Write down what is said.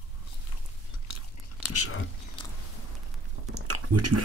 So, would you